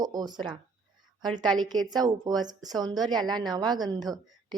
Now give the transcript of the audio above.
ओसरा. हरतालिकेचा उपवास, सौंदर्याला नवा गंध.